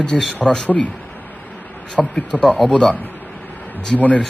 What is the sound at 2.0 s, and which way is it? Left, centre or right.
Speech, left.